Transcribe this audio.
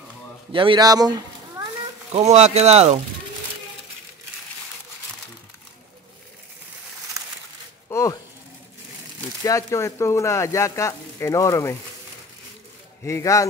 Ya miramos cómo ha quedado. Oh, muchachos, esto es una hallaca enorme, gigante.